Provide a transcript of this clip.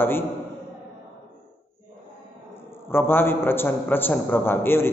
પ્રભાવી પ્રચ્છન્ન, પ્રચ્છન્ન પ્રભાવી, એવી રીતે.